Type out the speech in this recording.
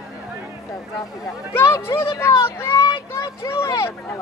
So Ralphie got Go to the ball, Greg! Go to it!